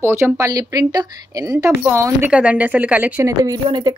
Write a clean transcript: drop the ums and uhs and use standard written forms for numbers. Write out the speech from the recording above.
Pochampally print ఎంత బాగుంది కదండి అసలు కలెక్షన్ అయితే. వీడియోని అయితే.